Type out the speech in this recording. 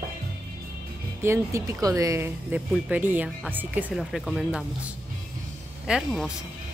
Bien típico de pulpería, así que se los recomendamos. Hermoso.